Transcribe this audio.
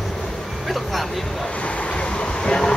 ไม่สงสารพี่มั้างเหรอ?